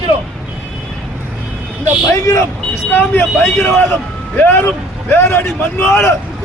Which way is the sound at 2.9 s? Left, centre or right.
Left.